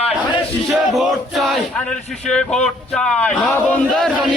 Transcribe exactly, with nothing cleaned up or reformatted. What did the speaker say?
ধানের শীষে ভোট চাই। ধানের শীষে ভোট চাই। মা বোনদের জানিয়ে।